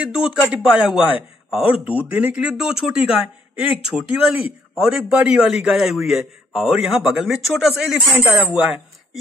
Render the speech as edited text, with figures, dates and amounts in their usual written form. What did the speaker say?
दूध का डिब्बा आया हुआ है और दूध देने के लिए दो छोटी गाय, एक छोटी वाली और एक बड़ी वाली गाय आई हुई है। और यहाँ बगल में छोटा सा एलिफेंट आया हुआ है।